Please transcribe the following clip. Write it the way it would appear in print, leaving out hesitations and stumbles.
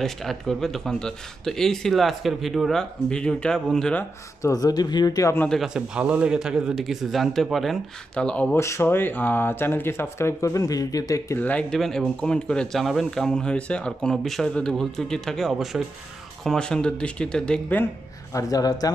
Add করবে দোকানদার। তো এই ছিল আজকের ভিডিওটা বন্ধুরা। তো যদি ভিডিওটি আপনাদের কাছে ভালো লেগে থাকে, যদি কিছু জানতে পারেন, তাহলে অবশ্যই চ্যানেলটি সাবস্ক্রাইব করবেন, ভিডিওটিতে একটি লাইক দেবেন এবং কমেন্ট করে জানাবেন কেমন হয়েছে। আর কোনো বিষয় যদি ভুল ত্রুটি থাকে অবশ্যই ক্ষমা সুন্দর দৃষ্টিতে দেখবেন। আর যারা